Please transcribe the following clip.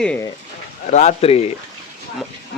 రాత్రి.